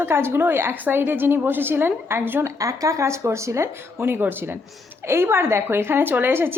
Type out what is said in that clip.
কাজগুলো ওই এক সাইডে যিনি বসেছিলেন, একজন একা কাজ করছিলেন, উনি করছিলেন। এইবার দেখো এখানে চলে এসেছি।